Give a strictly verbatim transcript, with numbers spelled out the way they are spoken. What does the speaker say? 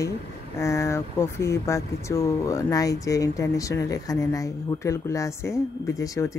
Coffee বা কিছু নাই যে ইন্টারন্যাশনাল এখানে নাই, হোটেলগুলো আছে বিদেশি অতিথি।